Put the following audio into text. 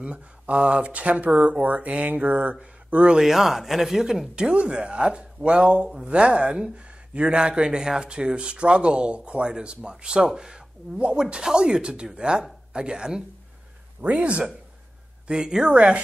of temper or anger early on. And if you can do that, well, then you're not going to have to struggle quite as much. So what would tell you to do that? Again, reason. The irrational